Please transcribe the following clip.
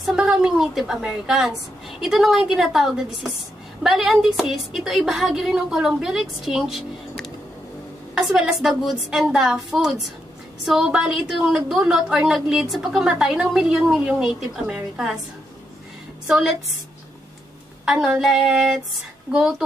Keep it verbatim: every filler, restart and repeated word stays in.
Sa maraming Native Americans. Ito na nga yung tinatawag na disease. Bali, ang disease, ito ay bahagi rin ng Columbian Exchange as well as the goods and the foods. So, bali ito yung nagdulot or nag-lead sa pagkamatay ng milyon-milyong Native Americans. So, let's, ano, let's go to